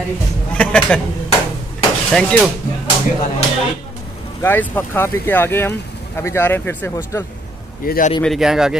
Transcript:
Thank you guys. खा P के आगे हम अभी जा रहे हैं फिर से हॉस्टल। ये जा रही है मेरी गैंग आगे।